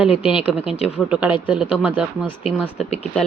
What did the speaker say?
झाले होते आणि एकमेकांचे फोटो काढायचे चाललं तर मजाक मस्ती मस्तपैकी चालली.